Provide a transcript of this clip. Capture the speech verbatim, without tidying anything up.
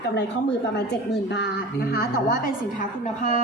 กำไลข้อมือประมาณ เจ็ดหมื่น บาทนะคะ แต่ว่าเป็นสินค้าคุณภาพ